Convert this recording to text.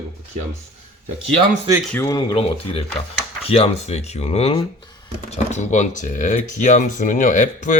기함수. 자, 기함수의 기호는 그럼 어떻게 될까? 기함수의 기호는, 자, 두 번째 기함수는요,